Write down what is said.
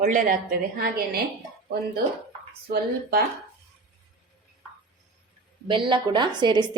ಒಳ್ಳೆಯದಾಗ್ತದೆ. ಹಾಗೆಯೇ ಒಂದು ಸ್ವಲ್ಪ ಬೆಲ್ಲ ಕೂಡ ಸೇರಿಸ್ತೇನೆ.